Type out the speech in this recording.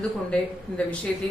கொண்டே இந்த விஷயத்தை.